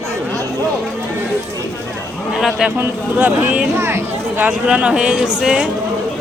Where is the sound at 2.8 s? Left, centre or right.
Right.